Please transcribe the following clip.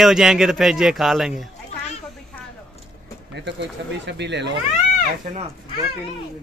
हो जाएंगे तो फिर ये खा लेंगे। नहीं तो कोई छब्बी छब्बी ले लो ऐसे ना, दो तीन।